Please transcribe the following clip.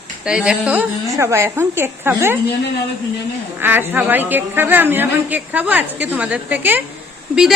তাই দেখো সবাই এখন কেক খাবে, আর সবাই কেক খাবে, আমি এখন কেক খাবো। আজকে তোমাদের থেকে বিদায়।